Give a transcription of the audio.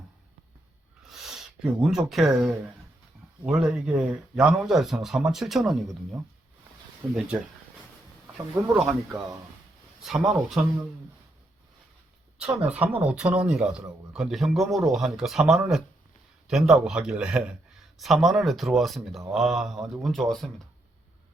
운 좋게 원래 이게 야놀자에서는 47,000원이거든요. 근데 이제 현금으로 하니까 45,000원, 처음에 45,000원이라더라고요. 근데 현금으로 하니까 4만원에 된다고 하길래 4만원에 들어왔습니다. 와, 완전 운 좋았습니다.